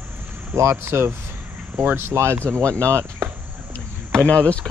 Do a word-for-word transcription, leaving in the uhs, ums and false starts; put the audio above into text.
Lots of board slides and whatnot. But now this